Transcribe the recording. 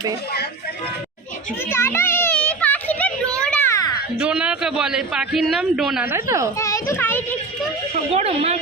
জানো, এই পাখিটা ডোরা। ডোনাকে বলে, পাখির নাম ডোনা, তাই তো? এই তো খাই দেখছি। গরম মা।